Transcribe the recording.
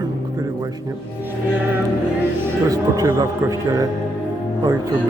Który właśnie tu spoczywa w kościele Ojców.